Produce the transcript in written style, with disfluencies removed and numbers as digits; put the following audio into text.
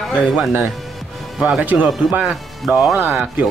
Đây các bạn này. Và cái trường hợp thứ ba đó là kiểu.